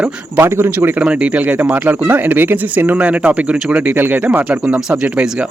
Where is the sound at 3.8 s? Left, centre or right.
Right.